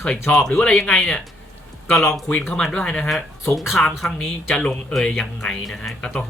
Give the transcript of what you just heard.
ค่อยชอบหรือว่าอะไรยังไงเนี่ย ก็ลองคุยเข้ามาด้วยนะฮะ สงครามครั้งนี้จะลงเอยยังไงนะฮะ ก็ต้อง